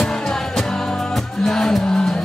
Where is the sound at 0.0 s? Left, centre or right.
Centre.